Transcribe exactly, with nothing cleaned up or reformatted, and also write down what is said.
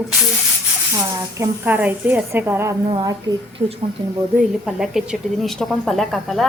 ಉಪ್ಪು, ಕೆಂಪು ಖಾರ ಐತಿ, ಹಸೆ ಖಾರ, ಅದನ್ನು ಹಾಕಿ ಕಿವುಚ್ಕೊಂಡು ತಿನ್ಬೋದು. ಇಲ್ಲಿ ಪಲ್ಯಕ್ಕೆ ಹೆಚ್ಚಿಟ್ಟಿದ್ದೀನಿ. ಇಷ್ಟಕ್ಕೊಂದು ಪಲ್ಯಕ್ಕೆ ಹಾಕಲ್ಲ.